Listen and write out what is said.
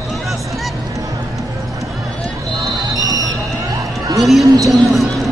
William Dunlap.